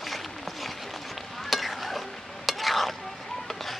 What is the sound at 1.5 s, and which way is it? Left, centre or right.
Stir, centre.